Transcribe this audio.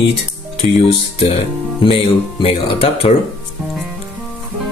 Need to use the male-male adapter.